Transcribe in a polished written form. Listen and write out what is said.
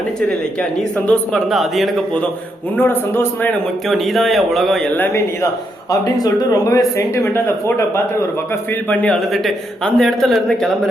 மன்னிச்சிரு இலக்கியா, நீ சந்தோஷமா இருந்தா அது எனக்கு போதும், உன்னோட சந்தோஷம் தான் எனக்கு முக்கியம், நீ தான் என் உலகம், எல்லாமே நீ தான் அப்படின்னு சொல்லிட்டு ரொம்பவே சென்டிமெண்டா அந்த போட்டோ பார்த்துட்டு ஒரு பக்கம் ஃபீல் பண்ணி அழுதுட்டு அந்த இடத்துல இருந்து கிளம்புற.